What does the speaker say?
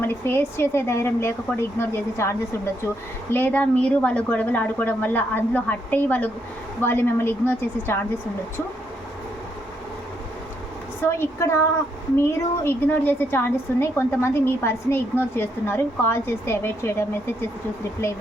మిమ్మల్ని ఫేస్ చేసే ధైర్యం లేక కూడా ఇగ్నోర్ చేసే ఛాన్సెస్ ఉండొచ్చు. లేదా మీరు వాళ్ళు గొడవలు ఆడుకోవడం వల్ల అందులో హర్ట్ అయ్యి వాళ్ళు మిమ్మల్ని ఇగ్నోర్ చేసే ఛాన్సెస్ ఉండొచ్చు. సో ఇక్కడ మీరు ఇగ్నోర్ చేసే ఛాన్సెస్ ఉన్నాయి. కొంతమంది మీ పర్సనే ఇగ్నోర్ చేస్తున్నారు. కాల్ చేస్తే అవాయిడ్ చేయడం, మెసేజ్ చేస్తే చూసి రిప్లై.